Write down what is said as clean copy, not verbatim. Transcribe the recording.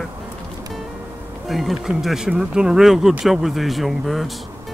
In good condition, done a real good job with these young birds.